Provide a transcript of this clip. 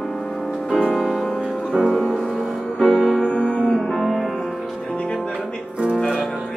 Nyanyi kan Darani?